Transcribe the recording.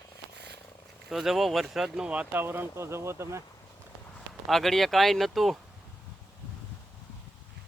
તો જુઓ વરસાદનું વાતાવરણ તો જુઓ તમે, આગળ કાંઈ નહોતું.